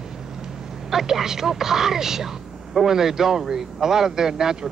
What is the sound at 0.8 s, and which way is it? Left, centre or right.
Speech, centre.